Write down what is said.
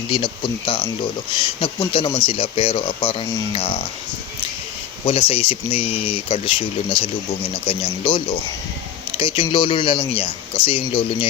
Hindi nagpunta ang lolo. Nagpunta naman sila pero parang wala sa isip ni Carlos Yulo na salubungin ang kanyang lolo. Kahit yung lolo na lang niya, kasi yung lolo niya.